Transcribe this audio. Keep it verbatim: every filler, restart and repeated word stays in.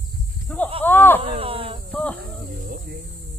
들어가! 아! 아!